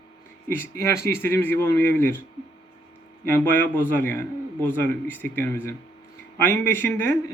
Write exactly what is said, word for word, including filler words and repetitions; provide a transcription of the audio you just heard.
İş- Her şey istediğimiz gibi olmayabilir. Yani bayağı bozar yani. Bozar isteklerimizi. Ayın beşinde.